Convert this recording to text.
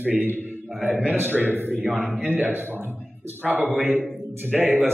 Fee, administrative fee on an index fund is probably today less